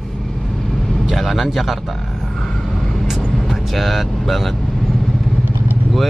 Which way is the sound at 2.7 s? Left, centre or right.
Centre.